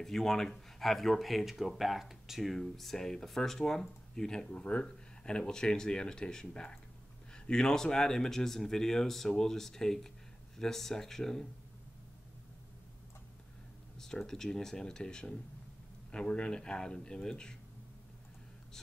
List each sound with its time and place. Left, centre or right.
0.0 s speech: centre
13.9 s speech: centre